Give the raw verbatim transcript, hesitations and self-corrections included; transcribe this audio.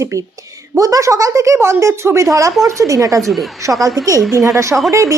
BJP. বুধবার সকাল থেকেই বন্ধের ছবি ধরা পড়ছে দিনহাটা জুড়ে। সকাল থেকেই দিনহাটা শহরের।